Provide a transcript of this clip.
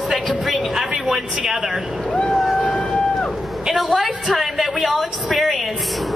That can bring everyone together. In a lifetime that we all experience,